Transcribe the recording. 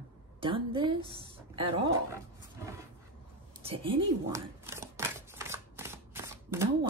Done this at all to anyone. No one.